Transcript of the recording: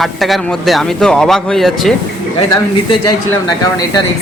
60 টাকার মধ্যে আমি তো অবাক হয়ে যাচ্ছি। গাইস, আমি নিতে চাইছিলাম না, কারণ এটার।